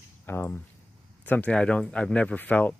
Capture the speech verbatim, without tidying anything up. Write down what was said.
Um, something I don't, I've never felt.